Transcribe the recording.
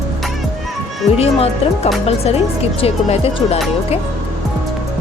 Video మాత్రం compulsory skip చేయకుండా అయితే చూడాలి, ఓకే.